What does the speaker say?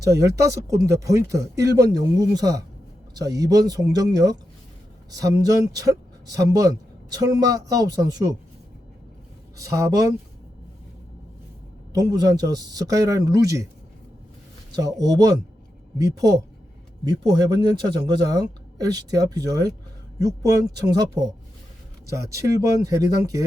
자, 15군데 포인트. 1번 용궁사, 자, 2번 송정역, 3번 철마 아홉산수, 4번 동부산 저 스카이라인 루지, 자, 5번 미포 해번연차 정거장 LCT 앞이죠. 6번 청사포, 자, 7번 해리단길.